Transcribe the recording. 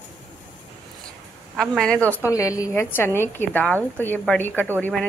अब मैंने दोस्तों ले ली है चने की दाल। तो ये बड़ी कटोरी मैंने